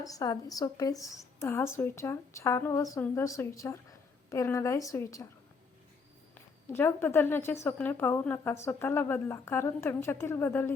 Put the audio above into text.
साधे सोपे 10 सुविचार, छान व सुंदर सुविचार, प्रेरणादायी सुविचार. जग बदलण्याचे स्वप्ने पाहू नका, स्वतःला बदला, कारण तुमच्यातील बदल.